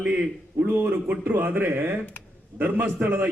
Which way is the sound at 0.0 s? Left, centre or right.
Right.